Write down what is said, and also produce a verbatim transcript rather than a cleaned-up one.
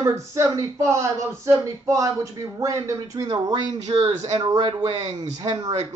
Numbered seventy-five of seventy-five, which will be random between the Rangers and Red Wings. Henrik.